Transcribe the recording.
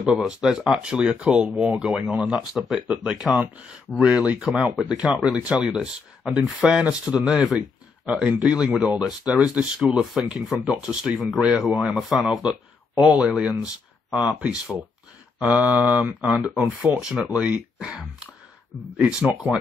Above us. There's actually a Cold War going on, and that's the bit that they can't really come out with. They can't really tell you this. And in fairness to the Navy, in dealing with all this, there is this school of thinking from Dr. Steven Greer, who I am a fan of, that all aliens are peaceful. And unfortunately, it's not quite